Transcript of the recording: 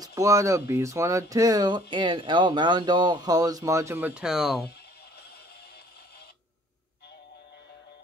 Blood of Beast 102 and El Mando Hollis Mattel.